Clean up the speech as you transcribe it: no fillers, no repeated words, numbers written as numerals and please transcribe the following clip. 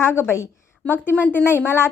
हा गं बाई. मग ती म्हणते नाही मला.